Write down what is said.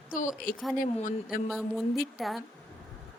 তো এখানে মন্দিরটা।